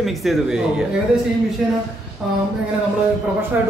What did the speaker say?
Mix ചെയ്ത് ഉപയോഗിക്കുക. ഏകദേശം ഈ മെഷീന് എങ്ങനെ നമ്മൾ പ്രൊഫഷണലായിട്ട്